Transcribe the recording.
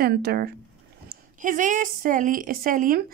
Center. His ear Salim.